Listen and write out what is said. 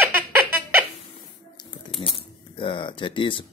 Seperti ini. Ya, jadi.